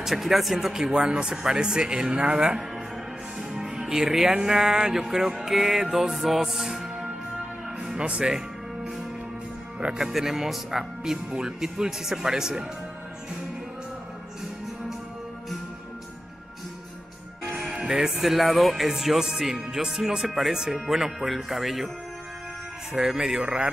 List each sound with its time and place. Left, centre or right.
0.0 s music: centre
3.3 s speech: centre
9.8 s music: centre
17.6 s music: centre
20.8 s speech: centre
22.9 s music: centre